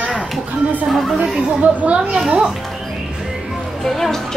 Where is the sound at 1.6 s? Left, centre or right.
Right.